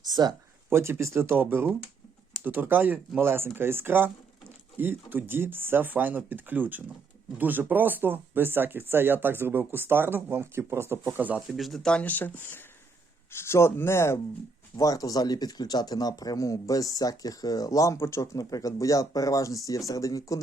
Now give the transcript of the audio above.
Все. Потім після того беру, доторкаю, малесенька іскра, і тоді все файно підключено. Дуже просто, без всяких. Це я так зробив кустарно, вам хотів просто показати більш детальніше, що не варто взагалі підключати напряму без всяких лампочок, наприклад, бо я переважності є всередині.